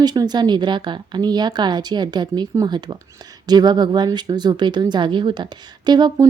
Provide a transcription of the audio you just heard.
विष्णूंचा निद्राकाळ आणि या काळाचे आध्यात्मिक महत्त्व. जेव्हा भगवान विष्णू झोपेतून जागे होतात तेव्हा पुन्हा.